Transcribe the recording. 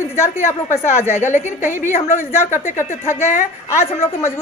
इंतजार किए, आप लोग पैसा आ जाएगा, लेकिन कहीं भी हम लोग इंतजार करते करते थक गए हैं। आज हम लोग को मजबूर।